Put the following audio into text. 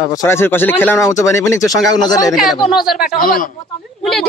छोराछोरी कसैले खेलाउन आउँछ भने पनि त्यो शङ्काको नजरले हेर्ने नजरबाट अब उसले।